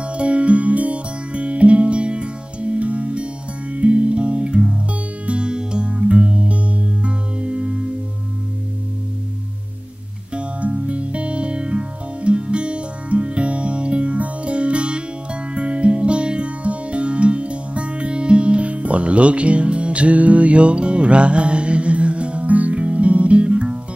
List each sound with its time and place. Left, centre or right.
0.0 s music: right
10.3 s music: right